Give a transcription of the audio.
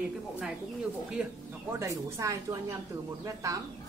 Thì cái bộ này cũng như bộ kia, nó có đầy đủ size cho anh em từ 1m8.